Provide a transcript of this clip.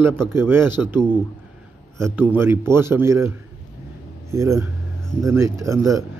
Para que veas a tu mariposa, mira, mira, anda.